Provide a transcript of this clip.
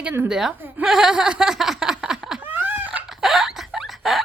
하겠는데요?